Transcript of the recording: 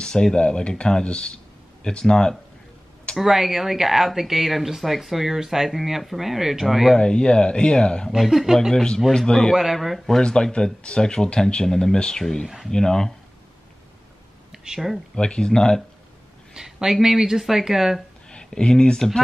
Say that. Like it kind of just, it's not. Right, like out the gate, I'm just like, so you're sizing me up for marriage, are you? Right, yeah. Like there's, where's the, or whatever. Where's like the sexual tension and the mystery, you know? Sure. Like he's not. Like maybe just like a. He needs to.